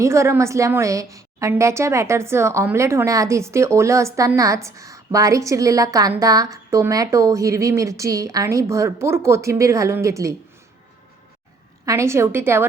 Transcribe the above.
गरम असल्यामुळे अंड्याच्या बॅटरचं ऑमलेट होण्याआधीच ते ओलं असतानाच बारीक चिरलेला कांदा, टोमॅटो, हिरवी मिरची आणि भरपूर कोथिंबीर घालून घेतली आणि शेवटी त्यावर.